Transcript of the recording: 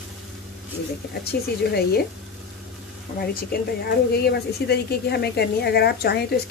ये देखें अच्छी सी जो है ये हमारी चिकन तैयार हो गई है। बस इसी तरीके की हमें करनी है। अगर आप चाहें तो इसके